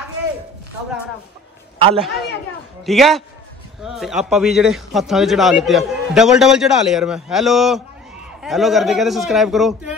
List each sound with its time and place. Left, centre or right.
1.8 s a man's voice: centre
2.8 s a man's voice: centre